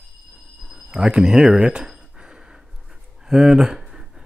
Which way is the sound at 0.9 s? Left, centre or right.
Centre.